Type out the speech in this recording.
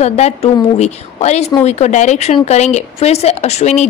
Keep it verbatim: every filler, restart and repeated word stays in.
Sardar to movie और इस movie को डायरेक्शन करेंगे फिर से अश्विनी।